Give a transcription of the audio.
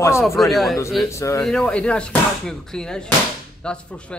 For anyone, doesn't it? So you know what? He didn't actually catch me with a clean headshot. That's frustrating.